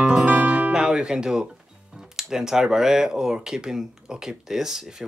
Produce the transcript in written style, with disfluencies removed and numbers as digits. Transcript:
Now you can do the entire barré or keep this if you